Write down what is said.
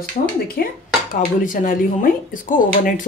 दोस्तों देखिए काबुली चना ली हूँ मैं, इसको ओवरनाइट।